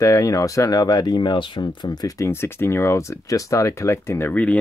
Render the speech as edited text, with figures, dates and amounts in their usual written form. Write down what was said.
there, you know, certainly I've had emails from 15, 16-year-olds that just started collecting. They're really